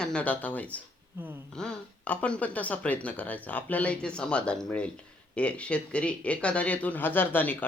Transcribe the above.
अन्नदाता व्हायचं. हां, आपण पण तसा प्रयत्न करायचा, आपल्याला इथे समाधान मिळेल. एक शेतकरी एका दाण्यातून 1000 दाणे.